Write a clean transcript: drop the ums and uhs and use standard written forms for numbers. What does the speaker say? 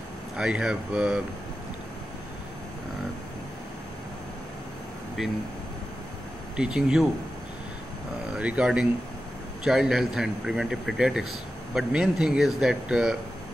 I have been teaching you regarding child health and preventive pediatrics. But main thing is that